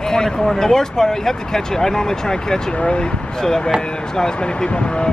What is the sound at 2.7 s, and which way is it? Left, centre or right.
Speech, left.